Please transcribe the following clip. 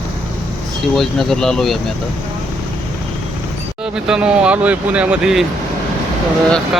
शिवाजीनगरला आलो आहे आम्ही आता. तर मित्रांनो, आलो आहे पुण्यामध्ये. तर.